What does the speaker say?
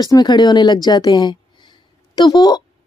में खड़े होने लग जाते हैं। तो वो।